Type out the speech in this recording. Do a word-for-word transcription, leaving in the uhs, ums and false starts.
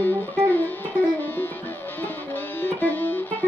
(no speech)